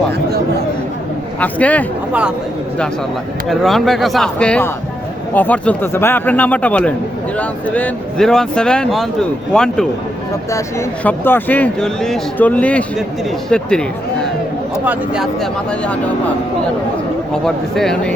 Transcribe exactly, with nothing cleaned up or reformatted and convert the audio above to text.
আজকে অফার আছে। মাশাআল্লাহ, রোহান ভাইয়ের কাছে আজকে অফার চলতেছে। ভাই, আপনার নাম্বারটা বলেন। Zero one seven zero one seven one two one two সপ্তাশি সপ্তাশি চল্লিশ চল্লিশ তেত্রিশ। তেত্রিশ। হ্যাঁ, অফার দিচ্ছে আজকে মাতালি হাটে অফার, বিরাট অফার। অফার দিছে এখন।